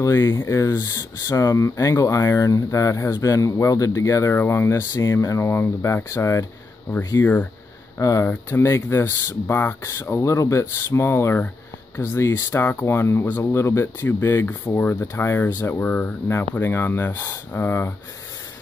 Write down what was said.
Is some angle iron that has been welded together along this seam and along the backside over here to make this box a little bit smaller, because the stock one was a little bit too big for the tires that we're now putting on this.